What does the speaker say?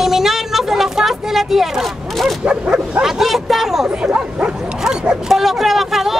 Eliminarnos de la faz de la tierra. Aquí estamos, por los trabajadores.